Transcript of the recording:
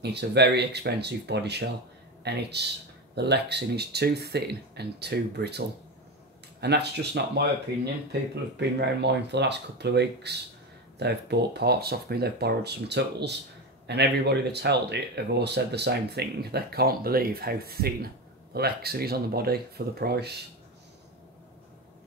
It's a very expensive body shell, and the Lexan is too thin and too brittle. And that's just not my opinion. People have been round mine for the last couple of weeks. They've bought parts off me, they've borrowed some tools, and everybody that's held it have all said the same thing. They can't believe how thin the Lexan is on the body for the price.